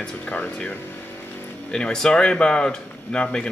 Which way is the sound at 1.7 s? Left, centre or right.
Centre.